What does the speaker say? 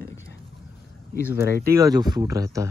इस वैरायटी का जो फ्रूट रहता है।